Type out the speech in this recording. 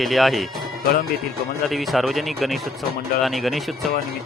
केले आहे. कळंब येथील कमलजादेवी सार्वजनिक गणेशोत्सव मंडळाने गणेशोत्सवानिमित्त.